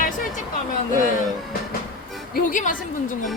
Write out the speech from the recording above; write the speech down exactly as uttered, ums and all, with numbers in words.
술집 가면은 네. 여기 마신 분 중.